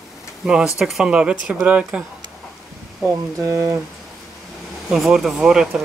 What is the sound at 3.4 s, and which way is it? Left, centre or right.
Speech, right.